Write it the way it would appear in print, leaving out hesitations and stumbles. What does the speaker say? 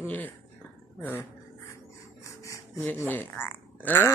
Nye. Oh. Nye, nye. Ah.